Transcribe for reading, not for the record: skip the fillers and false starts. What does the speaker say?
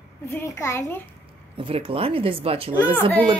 В рекламі. В рекламі десь бачила, але забула.